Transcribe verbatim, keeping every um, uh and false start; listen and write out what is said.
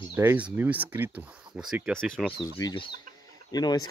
dez mil inscritos. Você que assiste os nossos vídeos e não é inscrito.